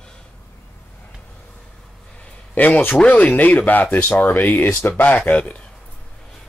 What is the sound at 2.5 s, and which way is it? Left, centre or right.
Speech, left.